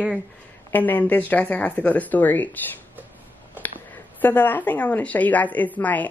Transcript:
And then this dresser has to go to storage. So the last thing I want to show you guys is my